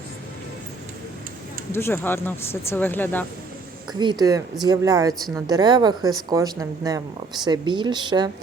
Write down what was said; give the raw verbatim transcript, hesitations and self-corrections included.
Дуже гарно все це виглядає. Квіти з'являються на деревах, і з кожним днем все більше.